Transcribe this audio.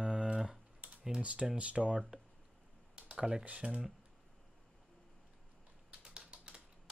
Instance dot collection.